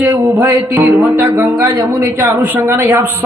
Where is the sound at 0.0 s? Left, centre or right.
Right.